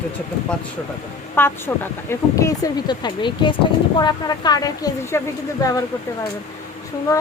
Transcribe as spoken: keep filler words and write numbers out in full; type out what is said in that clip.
হচ্ছে আপনার পাঁচশো টাকা। পাঁচশো টাকা। এরকম কেসের ভিতর থাকবে। এই কেসটা কিন্তু পরে আপনারা কার্ডের কেস হিসাবে কিন্তু ব্যবহার করতে পারবেন। সুন্দর।